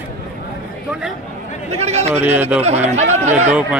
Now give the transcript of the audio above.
और ये 2 पॉइंट, ये 2 पॉइंट।